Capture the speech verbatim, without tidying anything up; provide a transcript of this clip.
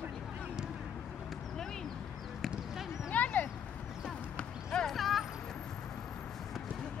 Niende.